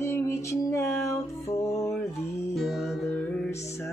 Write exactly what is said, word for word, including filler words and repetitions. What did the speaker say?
Reaching out for the other side.